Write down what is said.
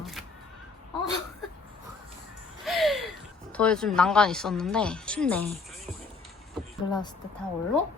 더에 좀 난간 있었는데 쉽네. 글라스 타월로.